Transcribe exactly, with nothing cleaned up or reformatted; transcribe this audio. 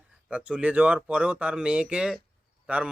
তা চলে যাওয়ার পরেও তার মেয়েকে তার।